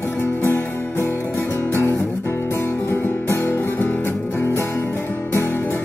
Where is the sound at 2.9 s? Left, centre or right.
Left.